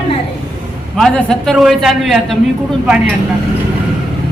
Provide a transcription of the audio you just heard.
माझं 70 वय चालू आहे आता, मी कुठून पाणी आणणार?